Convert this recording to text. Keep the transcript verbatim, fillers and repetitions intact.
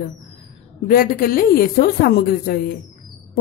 Bread के लिए ये सब सामग्री चाहिए।